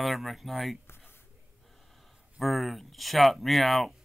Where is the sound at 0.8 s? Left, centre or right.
Left.